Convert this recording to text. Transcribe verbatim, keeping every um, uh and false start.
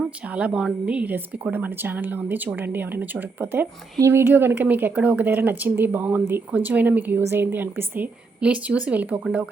చాలా బాగుంటుంది. ఈ రెసిపీ కూడా మన ఛానల్లో ఉంది, చూడండి ఎవరైనా చూడకపోతే. ఈ వీడియో కనుక మీకు ఎక్కడో ఒక దగ్గర నచ్చింది, బాగుంది, కొంచెమైనా మీకు యూజ్ అయింది అనిపిస్తే ప్లీజ్ చూసి వెళ్ళిపోకుండా ఒక